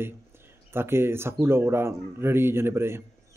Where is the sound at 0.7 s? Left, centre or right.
Right.